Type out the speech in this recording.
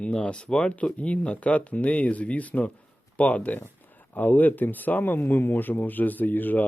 На асфальту, і накат в неї, звісно, падає. Але тим самим ми можемо вже заїжджати.